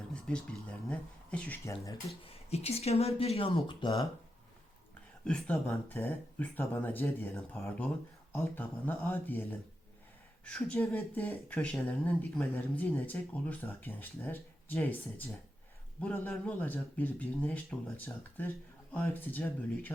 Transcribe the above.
Birbirlerine eş üçgenlerdir. İkizkenar bir yamukta üst taban T, üst tabana C diyelim pardon, alt tabana A diyelim. Şu C ve D köşelerinin dikmelerimizi inecek olursak gençler, C ise C. Buralar ne olacak? Birbirine eşit olacaktır. A eksi C bölü 2.